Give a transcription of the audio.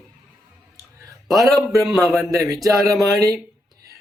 ಪರಬ್ರಹ್ಮವನ್ನೇ ವಿಚಾರ ಮಾಡಿ.